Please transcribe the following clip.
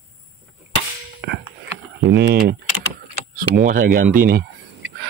Ini semua saya ganti nih.